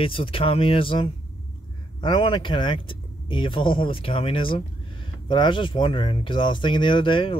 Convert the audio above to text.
It's with communism. I don't want to connect evil with communism, but I was just wondering, because I was thinking the other day,